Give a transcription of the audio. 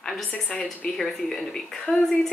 I'm just excited to be here with you and to be cozy.